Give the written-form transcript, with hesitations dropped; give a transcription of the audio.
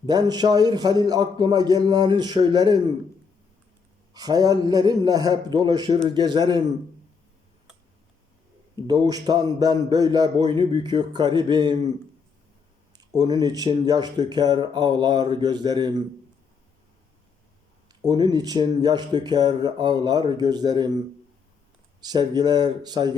Ben şair Halil, aklıma gelenleri söylerim. Hayallerimle hep dolaşır gezerim. Doğuştan ben böyle boynu bükük garibim. Onun için yaş döker ağlar gözlerim. Onun için yaş döker ağlar gözlerim. Sevgiler, saygılar.